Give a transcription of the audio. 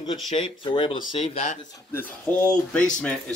In good shape, so we're able to save that. This whole basement is